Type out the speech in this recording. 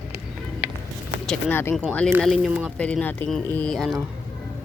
Check natin kung alin-alin yung mga pwede nating i ano.